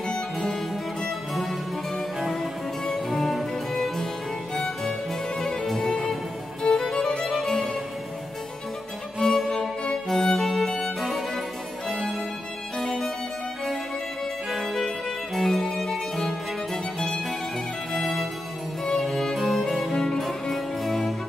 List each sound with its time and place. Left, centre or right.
0.1 s music: centre
2.9 s music: centre
5.4 s music: centre
9.2 s music: centre
9.5 s music: centre
10.0 s violin: centre
12.7 s music: centre
14.5 s music: centre